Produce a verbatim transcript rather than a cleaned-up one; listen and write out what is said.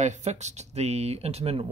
I fixed the intermittent.